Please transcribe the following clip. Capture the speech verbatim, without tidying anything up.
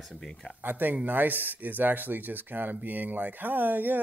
And being kind. I think nice is actually just kind of being like, hi, yeah.